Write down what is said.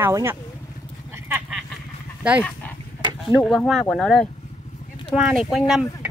Anh ạ. Đây, nụ và hoa của nó đây. Hoa này quanh năm.